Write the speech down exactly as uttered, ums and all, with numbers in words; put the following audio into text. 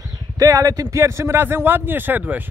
Ty, ale tym pierwszym razem ładnie szedłeś.